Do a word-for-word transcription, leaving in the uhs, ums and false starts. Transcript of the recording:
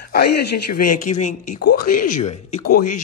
Aí a gente vem aqui, vem e corrige, ué, e corrige.